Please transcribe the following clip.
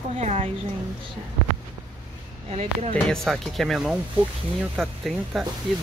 Reais, gente. Ela é grande. Tem essa aqui que é menor um pouquinho, tá 32.